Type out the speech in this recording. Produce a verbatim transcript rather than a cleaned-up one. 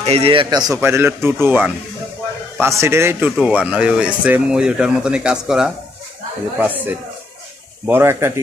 এই যে একটা সোফা, এটা হলো two two one, পাঁচ সিটের এই two two one, ওই সেম ওই ওটার মতনই কাজ করা। এই যে পাঁচ সিট, বড় একটা।